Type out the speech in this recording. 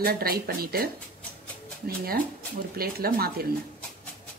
நல்லா ட்ரை பண்ணிவிட்டு நீங்கள் ஒரு பிளேட்டில் மாற்றிடுங்க.